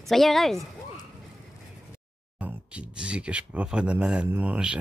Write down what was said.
Soyez heureuse. Qui dit que je peux pas faire de mal à moi?